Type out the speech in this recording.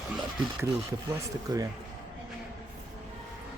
Підкрилки пластикові.